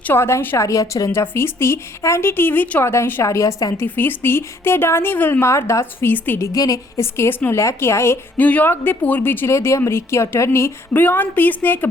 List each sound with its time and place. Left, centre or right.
0.1 s a woman's voice: left
1.1 s speech: left
2.8 s speech: left
3.2 s a woman's voice: left
3.8 s speech: left
5.5 s speech: left
6.1 s speech: left
6.4 s a woman's voice: left
7.0 s speech: left
7.5 s speech: left
8.4 s speech: left
9.5 s speech: left
11.0 s speech: left